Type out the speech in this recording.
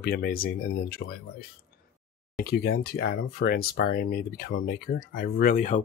Be amazing and enjoy life. Thank you again to Adam for inspiring me to become a maker. I really hope